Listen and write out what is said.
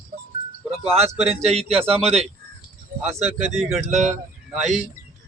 परंतु आजपर्यंतच्या इतिहासामध्ये असं कधी घडलं नाही.